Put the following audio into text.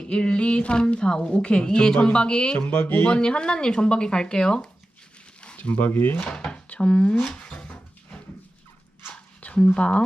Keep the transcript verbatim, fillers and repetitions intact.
일, 이, 삼, 사, 오. 오케이. 얘 점박이. 점박이. 오 번님, 한나님 점박이 갈게요. 점박이. 점. 점박.